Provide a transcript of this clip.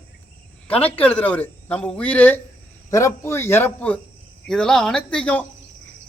கணக்கு எழுதுறவர். நம்ம உயிர், பிறப்பு, இறப்பு இதெல்லாம் அனைத்தையும்.